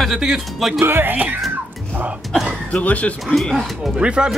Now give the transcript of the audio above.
I think it's like beans. Delicious beans. Refried